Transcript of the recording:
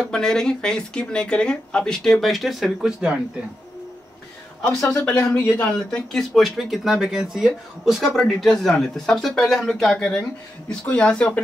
बने रहेंगे, कहीं स्किप नहीं करेंगे, आप step by step सभी कुछ जानते हैं। अब सबसे पहले हम लोग ये जान लेते हैं किस पोस्ट पे कितना वैकेंसी है, उसका पूरा डिटेल्स जान लेते हैं। सबसे पहले हम लोग क्या करेंगे, इसको यहाँ से ओपन।